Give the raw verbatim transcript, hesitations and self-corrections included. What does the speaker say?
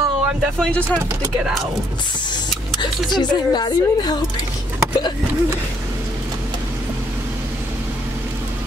Oh, I'm definitely just have to get out. This is She's like not even helping.